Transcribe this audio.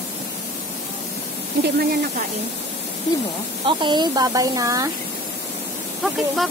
Hindi man yan nakain. Di ba? Okay, bye-bye na. Bakit ba?